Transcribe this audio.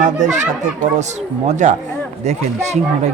আমাদের সাথে করস মজা। দেখেন সিংহটা।